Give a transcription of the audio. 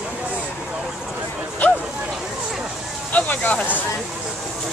Oh my gosh.